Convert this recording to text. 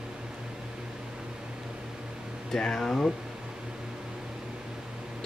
Down.